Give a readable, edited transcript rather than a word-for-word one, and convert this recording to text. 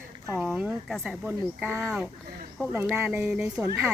ของกระแสบนหมู่9โคกหนองนาในสวนไผ่